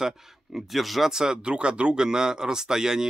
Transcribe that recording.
Держаться друг от друга на расстоянии.